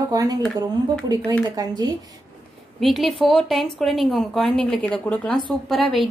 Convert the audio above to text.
குழந்தைங்களுக்கு ரொம்ப பிடிக்கும் இந்த கஞ்சி. வீக்லி 4 டைம்ஸ் கூட நீங்கள் உங்கள் குழந்தைங்களுக்கு இதை கொடுக்கலாம். சூப்பராக வெயிட்